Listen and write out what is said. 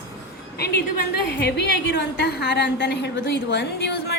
And ಇದು ಬಂದು heavy ಆಗಿರುವಂಥ ಹಾರ ಅಂತಲೇ ಹೇಳ್ಬೋದು. ಇದು ಒಂದು ಯೂಸ್.